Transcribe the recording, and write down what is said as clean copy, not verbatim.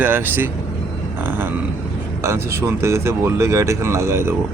আসছি, আনছি শুনতে গেছে, বললে গাড়িটা এখানে লাগাই দেবো।